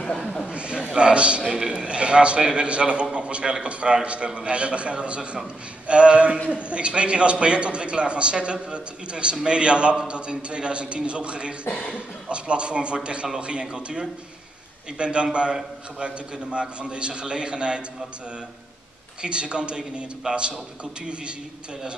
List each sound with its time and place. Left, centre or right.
0.5 s a sound: right
0.9 s a man's voice: right
1.5 s a man's voice: centre
16.5 s a man's voice: right
19.2 s a man's voice: right